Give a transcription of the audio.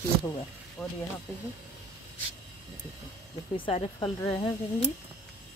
ये होगा। और यहाँ पे भी देखो ये सारे फल रहे हैं भिंडी।